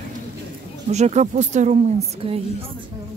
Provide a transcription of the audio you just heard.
Уже капуста румынская есть.